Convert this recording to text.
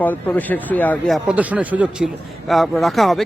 প্রবেশের প্রদর্শনের সুযোগ ছিল রাখা হবে।